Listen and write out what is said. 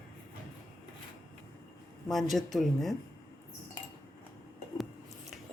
மஞ்சத்தூளுங்க.